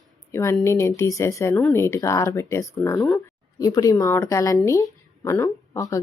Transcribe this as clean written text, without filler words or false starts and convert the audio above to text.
ఇవన్నీ నేను తీసేసాను, నీట్గా ఆరబెట్టేసుకున్నాను. ఇప్పుడు ఈ మామిడికాయలన్నీ మనం ఒక